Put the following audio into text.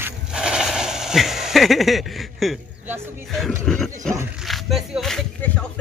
Já subi isso aqui, já. Parece que eu vou ter que fechar o